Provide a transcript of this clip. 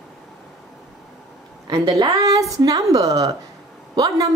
And the last number. What number?